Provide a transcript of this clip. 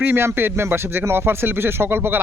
Premium paid membership, যেখানে offer sell বিষয়ে সকল প্রকার।